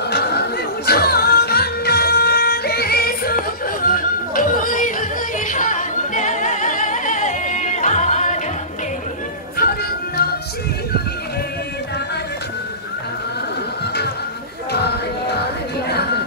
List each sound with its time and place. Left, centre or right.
0.1 s music: left
5.5 s singing: left
9.6 s music: left